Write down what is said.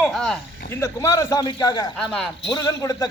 இந்த குமாரசாமிக்காக முருகன் கொடுத்த.